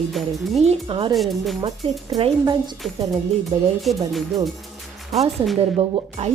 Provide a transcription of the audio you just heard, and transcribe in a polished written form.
ಇದ್ದಾರೆ. ಮೇ 6ರಂದು ಮತ್ತೆ crime branch ಹೆಸರಿನಲ್ಲಿ ಬೆದರಿಕೆ ಬಂದಿದ್ದು, ಆ ಸಂದರ್ಭವೂ.